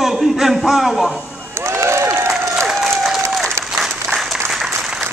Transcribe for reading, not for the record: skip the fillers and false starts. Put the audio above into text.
In power.